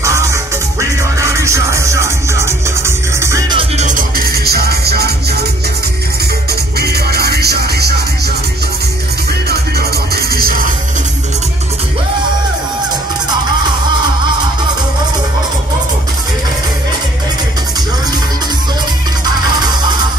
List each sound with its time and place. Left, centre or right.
0.0 s music: centre; by 5.1 s right
6.8 s music: right
9.5 s music: right